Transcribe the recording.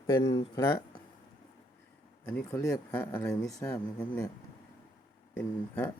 เป็นพระ อันนี้เขาเรียกพระอะไรไม่ทราบนะครับเนี่ย เป็นพระ